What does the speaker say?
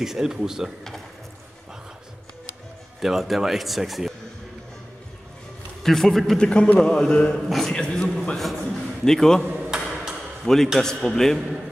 XXL-Poster. Oh Gott. Der war echt sexy. Geh voll weg mit der Kamera, Alter. Der ist wie so ein Paparazzi. Nico, wo liegt das Problem?